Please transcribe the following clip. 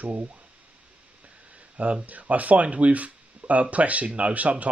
I find with pressing though, sometimes.